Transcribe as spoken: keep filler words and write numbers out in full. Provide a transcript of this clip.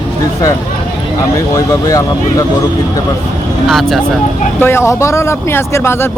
দিচ্ছেন, আমি ওইভাবেই আলহামদুলিল্লাহ গরু কিনতে পারছি। আচ্ছা আচ্ছা, তো ওভারঅল আপনি আজকের বাজার।